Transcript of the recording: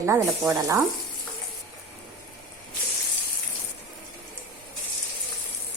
அதில் போடலாம்.